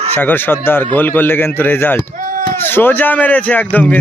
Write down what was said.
সাগর সর্দার গোল করলে কিন্তু রেজাল্ট সোজা মেরেছে একদম।